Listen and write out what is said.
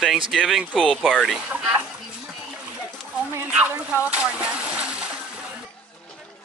Thanksgiving pool party. Only in Southern California.